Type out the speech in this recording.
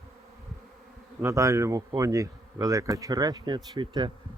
На дальньому фоні велика черешня цвіте.